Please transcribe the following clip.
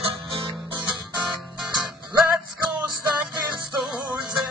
Let's go stacking stones.